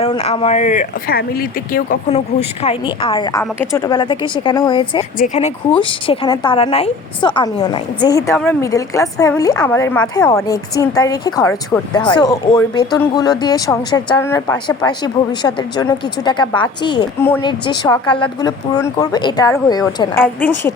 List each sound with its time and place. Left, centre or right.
0.0 s a woman's voice: left
2.6 s a woman's voice: left
5.1 s speech: left
5.8 s a woman's voice: centre